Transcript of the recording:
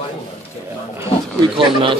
We call.